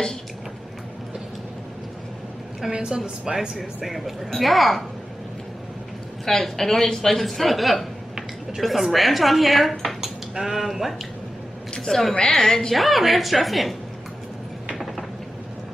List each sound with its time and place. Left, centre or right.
2.7 s a woman's voice: right
3.3 s speech: centre
6.2 s a woman's voice: centre
10.3 s speech: centre
11.9 s a woman's voice: left
12.3 s a woman's voice: centre
12.7 s speech: centre